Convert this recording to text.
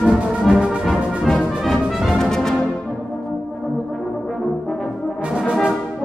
(no speech)